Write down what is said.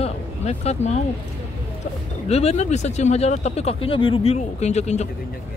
Nekat mau. Dia benar bisa cium Hajar, tapi kakinya biru-biru, keinjek-injek.